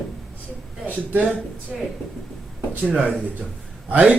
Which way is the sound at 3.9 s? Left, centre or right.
Right.